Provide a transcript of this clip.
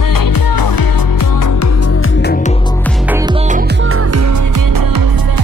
Thấy đâu là còn thương, vì bão qua rồi biển đâu.